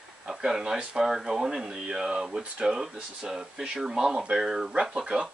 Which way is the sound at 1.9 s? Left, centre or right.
Right.